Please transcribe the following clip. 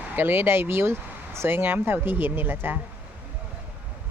ก็เลยได้วิวสวยงามเท่าที่เห็นนี่ล่ะจ้า